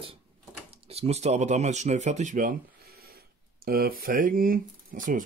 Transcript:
Das musste aber damals schnell fertig werden. Felgen. Achso, das